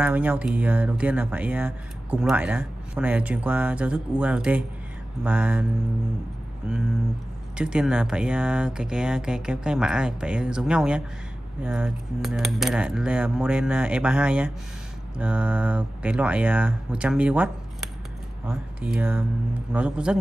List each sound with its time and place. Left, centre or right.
0.0 s speech: centre